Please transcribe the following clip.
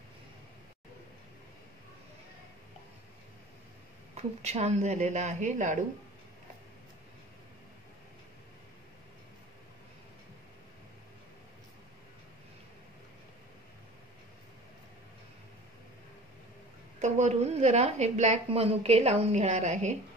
खूप छान झालेला आहे लाडू. तर वरून जरा हे ब्लॅक मनुके लावून घेणार आहे.